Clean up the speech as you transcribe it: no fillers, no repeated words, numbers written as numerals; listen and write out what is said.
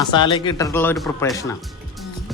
മസാലയൊക്കെ ഇട്ടിട്ടുള്ള ഒരു പ്രിപ്പറേഷനാണ്.